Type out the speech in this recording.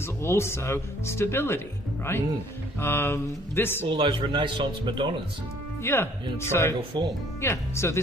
Also stability, right? This all those Renaissance Madonnas. Yeah. In a triangle form. Yeah. So this.